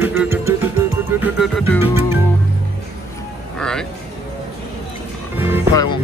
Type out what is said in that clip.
All right. Probably won't.